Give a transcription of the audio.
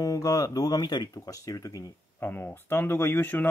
が動画見たりとかしてるときに、スタンドが優秀な。